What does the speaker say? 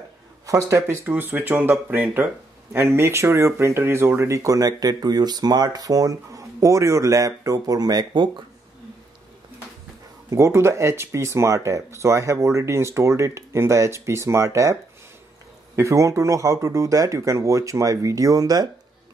First step is to switch on the printer and make sure your printer is already connected to your smartphone or your laptop or MacBook. Go to the HP Smart app. So I have already installed it in the HP Smart app. If you want to know how to do that, you can watch my video on that.